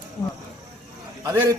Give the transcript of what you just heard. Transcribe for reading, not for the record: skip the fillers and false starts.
ಅದೇ ರೀತಿ.